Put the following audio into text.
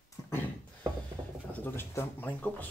Já se to ještě tam malinko.